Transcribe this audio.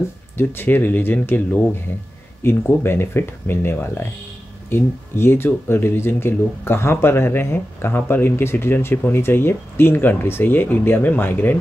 जो 6 रिलीजन के लोग हैं इनको बेनिफिट मिलने वाला है। ये जो रिलीजन के लोग कहाँ पर रह रहे हैं, कहाँ पर इनकी सिटीजनशिप होनी चाहिए, 3 कंट्री से ये इंडिया में माइग्रेंट।